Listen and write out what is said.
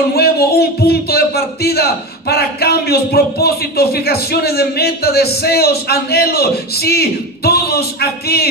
Nuevo, un punto de partida para cambios, propósitos, fijaciones de meta, deseos, anhelos. Sí, todos aquí.